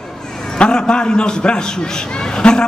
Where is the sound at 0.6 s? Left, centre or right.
Left.